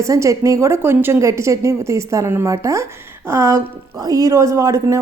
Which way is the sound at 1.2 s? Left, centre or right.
Right.